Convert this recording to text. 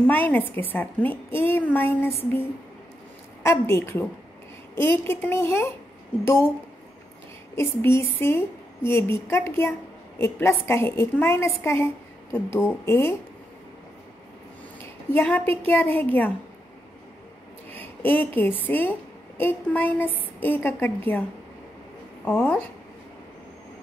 Minus के साथ में a minus B. अब देख लो a कितने हैं, 2, इस b से ये b cut गया, एक प्लस का है एक माइनस का है, तो 2a। यहाँ पे क्या रह गया, एक a से एक माइनस ए का कट गया और।